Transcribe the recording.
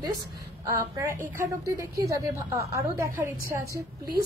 This. আপনারা এখান অব্দি দেখে যাদের আরো দেখার ইচ্ছা আছে, প্লিজ।